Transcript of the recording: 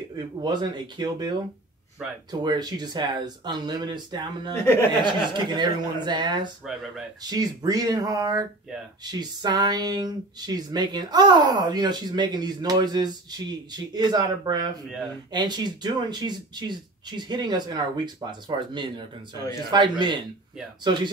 It wasn't a Kill Bill. Right. To where she just has unlimited stamina and she's just kicking everyone's ass. Right. She's breathing hard. Yeah. She's sighing. She's making, oh, you know, she's making these noises. She is out of breath. Yeah. And she's hitting us in our weak spots as far as men are concerned. Oh, yeah, she's fighting men. Yeah. So she's